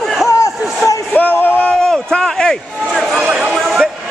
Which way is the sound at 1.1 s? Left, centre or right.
Left.